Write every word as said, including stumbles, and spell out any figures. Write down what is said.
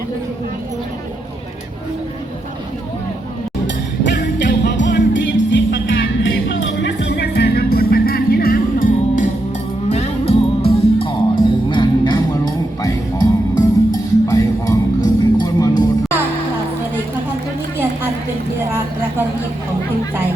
นำเจ้าขอพรทิพย์สิบประการให้พระองค์นั้นทรงรักษานำบทประทานที่นางนง นางนง ข้อหนึ่งนั้นน้ำมาลงไปห้อง ไปห้องเกิดเป็นคนมนุษย์ กราบสวัสดีค่ะท่านผู้มีเกียรติอันเป็นที่รักและก็ยิ่งของคุณใจ